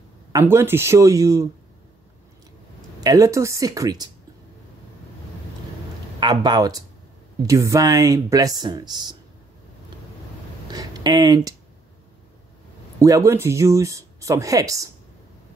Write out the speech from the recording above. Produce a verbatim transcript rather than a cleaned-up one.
I'm going to show you a little secret about divine blessings. And we are going to use some herbs.